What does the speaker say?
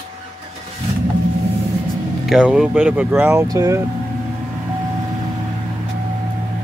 Got a little bit of a growl to it.